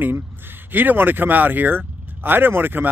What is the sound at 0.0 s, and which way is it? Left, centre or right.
Speech, right.